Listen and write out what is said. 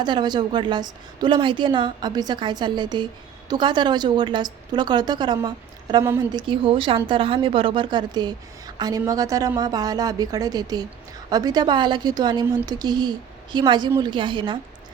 दरवाजा उघडलास? तुला माहिती आहे ना अभिचं काय चाललंय ते? तू का दरवाजा उघडलास? तुला कळतं का रमा? रमा म्हणते की हो, शांत राहा, मी बरोबर करते. आणि मग आता रमा बाळाला अभिकडे देते. अभि त्या बाळाला घेतो आणि म्हणतो की ही ही माझी मुलगी आहे ना?